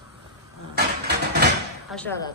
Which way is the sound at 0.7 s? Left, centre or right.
Right.